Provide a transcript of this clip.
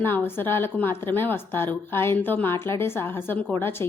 అవసరాలకు మాత్రమే వస్తారు. ఆయనతో మాట్లాడే సాహసం కూడా.